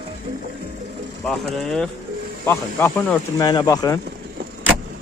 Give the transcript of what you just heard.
Baxırıq. Baxın, qapının örtülməyinə baxın.